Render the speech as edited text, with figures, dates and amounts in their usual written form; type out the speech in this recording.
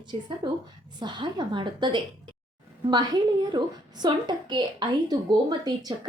ಹೆಚ್ಚಿಸಲು ಸಹಾಯ ಮಾಡುತ್ತದೆ. ಮಹಿಳೆಯರು ಸೊಂಟಕ್ಕೆ 5 ಗೋಮತಿ ಚಕ್ರ.